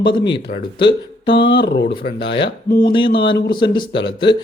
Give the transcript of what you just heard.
50 metre അടുത്ത് tar road ഫ്രണ്ടായ 3,400 saint സ്ഥലത്ത്.